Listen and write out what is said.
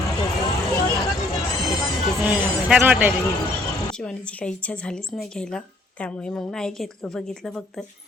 छान वाटायला. शिवानीची काही इच्छा झालीच नाही घ्यायला, त्यामुळे मग नाही घेतलं, बघितलं फक्त.